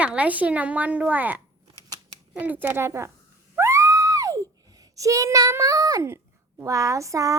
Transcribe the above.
อยากได้ชินามอนด้วยอ่ะ ไม่รู้จะได้แบบว้าย ชินามอน ว้าวซ่า